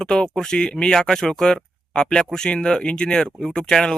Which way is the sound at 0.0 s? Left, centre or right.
Centre.